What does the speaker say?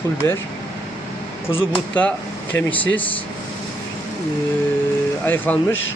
Pul biber. Kuzu but da kemiksiz, ayıklanmış.